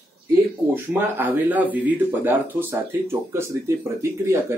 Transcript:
એ કોષમાં આવેલા વિવિધ પદાર્થો સાથે ચોક્કસ રીતે પ્રતિક્રિયા કરે.